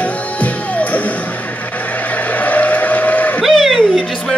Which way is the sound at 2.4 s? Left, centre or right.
Left.